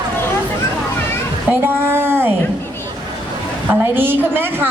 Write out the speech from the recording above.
ไม่ได้ อะไรดีคุณแม่คะ